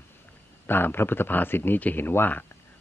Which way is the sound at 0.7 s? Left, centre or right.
Left.